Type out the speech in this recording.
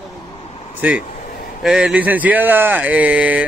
Sí. Licenciada,